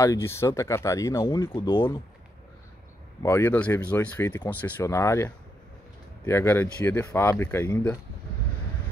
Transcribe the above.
De Santa Catarina, único dono. A maioria das revisões feitas em concessionária. Tem a garantia de fábrica ainda.